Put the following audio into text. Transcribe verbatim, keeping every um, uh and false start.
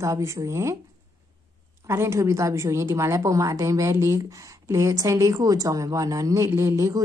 သွားပြီဆိုရင် ငါးထိန်ထိုးပြီးသွားပြီဆိုရင် ဒီမှာလဲပုံမှန်အတိုင်းပဲ လေးလေးချိန်လေးခုကိုကြော်မယ်ပေါ့နော်။ နှစ်လေးလေးခု။